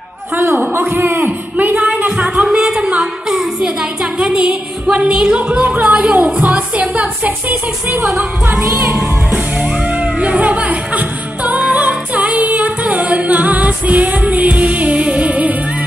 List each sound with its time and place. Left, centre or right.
0.7 s a man's voice: right
1.2 s a sound: right
2.1 s a sound: centre
3.0 s music: centre
6.4 s speech: right
9.0 s music: right